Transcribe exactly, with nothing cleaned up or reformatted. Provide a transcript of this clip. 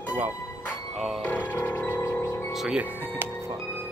Throughout. Uh, so yeah. Fuck.